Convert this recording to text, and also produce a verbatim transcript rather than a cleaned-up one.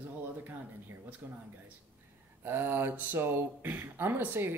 There's a whole other continent here. What's going on, guys? Uh, so I'm gonna say.